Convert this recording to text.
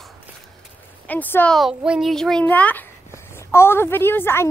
And so when you ring that, all the videos that I